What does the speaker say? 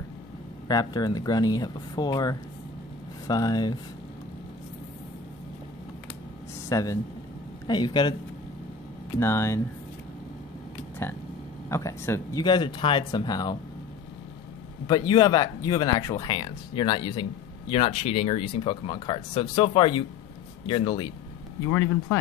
Raptor and the Grunny have a 4, 5, 7. Hey, you've got a 9, 10. Okay, so you guys are tied somehow. But you have an actual hand. You're not cheating or using Pokemon cards. So far you're in the lead. You weren't even playing.